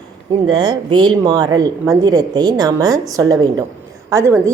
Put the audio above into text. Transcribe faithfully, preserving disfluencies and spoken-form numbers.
இந்த வேல்மாறல் மந்திரத்தை நாம் சொல்ல வேண்டும். அது வந்து.